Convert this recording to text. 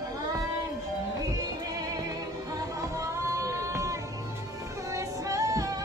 I'm dreaming of a white Christmas.